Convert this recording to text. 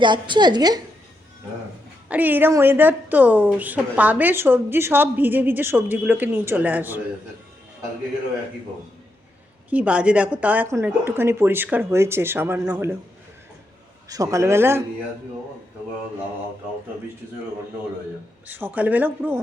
যাচ্ছ আজকে? আরে এরম ওয়েদার তো সব পাবে সবজি, সব ভিজে ভিজে সবজিগুলোকে নিয়ে চলে আসে। কালকে গেলেও একই পাবো। কি বাজে দেখো, তাও এখন একটুখানি পরিষ্কার হয়েছে সামান্য হলেও। সকালবেলা নিয়ে আসবি বাবা, তারপর আবার বৃষ্টি ছিল, গন্ডগোল হয়ে যাবে। সকালবেলা পুরো।